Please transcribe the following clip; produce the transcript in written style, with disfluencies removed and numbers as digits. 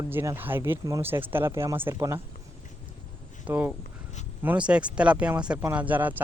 Original hybrid monosex tilapia মাছের পোনা। তো মনোসেক্স তেলাপিয়া মাছের পোনা যারা